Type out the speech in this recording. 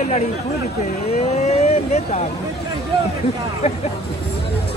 लड़ी कूद के लेता।